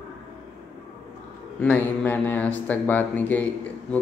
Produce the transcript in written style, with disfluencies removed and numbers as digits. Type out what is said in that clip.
नहीं, मैंने आज तक बात नहीं की। वो।